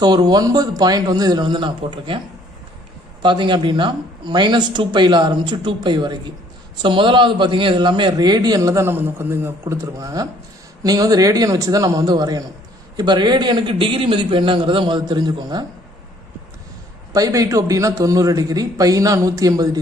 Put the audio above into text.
So ஒரு 9 point வந்து இதில் வந்து நான் போட்டிருக்கேன். பார்த்தீங்க அப்படின்னா -2 பையில் ஆரம்பித்து 2 பை வரைக்கும். ஸோ முதலாவது பார்த்தீங்கன்னா இது எல்லாமே ரேடியனில் தான் நம்ம வந்து இங்கே கொடுத்துருக்காங்க. நீங்கள் வந்து ரேடியன் வச்சு தான் நம்ம வந்து வரையணும். இப்போ ரேடியனுக்கு டிகிரி மதிப்பு என்னங்கிறத முதல்ல தெரிஞ்சுக்கோங்க. Pi by 2 அப்படின்னா 90 டிகிரி, பைனா 180.